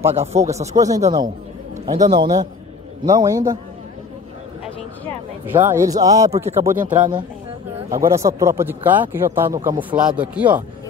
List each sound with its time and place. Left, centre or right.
0.1 s speech: right
5.5 s speech: centre